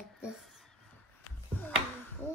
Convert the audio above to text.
This.